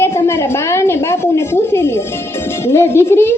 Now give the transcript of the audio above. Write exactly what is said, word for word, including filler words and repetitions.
તમારા બા અને બાપુને પૂછી લ્યો. લે દીકરી.